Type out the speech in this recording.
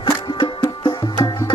(no speech)